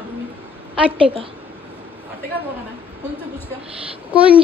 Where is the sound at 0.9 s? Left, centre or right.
Right.